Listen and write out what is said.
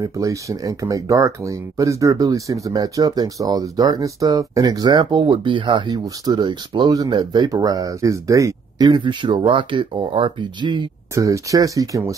Manipulation and can make Darkling, but his durability seems to match up thanks to all this darkness stuff. An example would be how he withstood an explosion that vaporized his date. Even if you shoot a rocket or RPG to his chest, he can